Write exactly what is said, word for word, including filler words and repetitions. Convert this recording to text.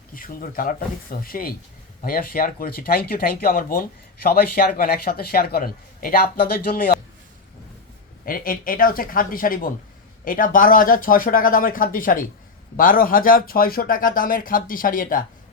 কি সুন্দর কালারটা দেখছো সেই। ভাইয়া শেয়ার করেছি, thank you, thank you আমার বোন। সবাই শেয়ার করেন, একসাথে শেয়ার করেন, এটা আপনাদের জন্যই। এ- এ- এটা হচ্ছে খাদ্য শাড়ি বোন, এটা বারো হাজার ছয়শো টাকা দামের খাদ্য শাড়ি, বারো হাজার ছয়শো টাকা দামের খাদ্য শাড়ি এটা।